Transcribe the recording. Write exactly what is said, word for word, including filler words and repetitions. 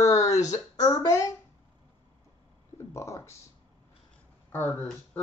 Irbe. Good box. Arturs.